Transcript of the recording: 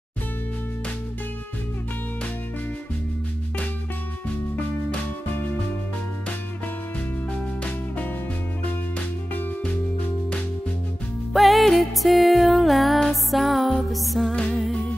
Waited till I saw the sign.